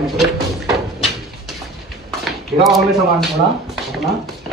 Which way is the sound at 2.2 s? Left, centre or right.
Centre.